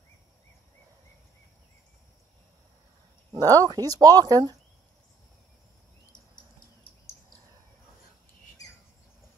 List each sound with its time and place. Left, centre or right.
3.4 s speech: right